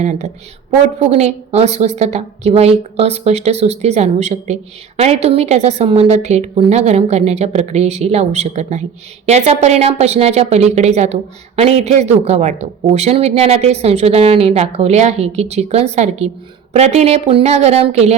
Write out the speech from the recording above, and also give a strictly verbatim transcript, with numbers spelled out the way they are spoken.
नंतर पोट फुगणे, अस्वस्थता किंवा एक अस्पष्ट सुस्ती जाणवू शकते आणि तुम्ही त्याचा संबंध थेट पुन्हा गरम करण्याच्या प्रक्रियेशी लावू शकत नाही. याचा परिणाम पचनाच्या पलीकडे जातो आणि इथेच धोका वाढतो. पोषण विज्ञानातील संशोधनाने दाखवले आहे की चिकनसारखी प्रथिने पुन्हा गरम केल्या.